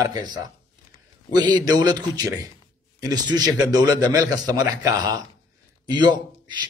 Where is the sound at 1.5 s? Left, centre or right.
Centre.